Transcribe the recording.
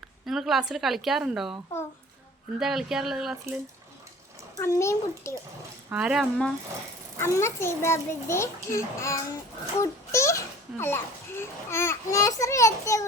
നിങ്ങൾ ക്ലാസ്സിൽ കളിക്കാറുണ്ടോ? ഓ. എന്താ കളിക്കാറുള്ളത് ക്ലാസ്സിൽ? അമ്മയും കുട്ടിയും. ആരാ അമ്മ? അമ്മ ശ്രീബാബി, കുട്ടി അല്ല, നഴ്സറി എത്തിയ.